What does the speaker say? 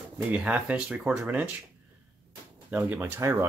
Maybe a half inch, 3/4 of an inch. That'll get my tie rod.